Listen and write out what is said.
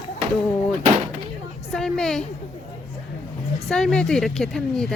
또 썰매도 이렇게 탑니다.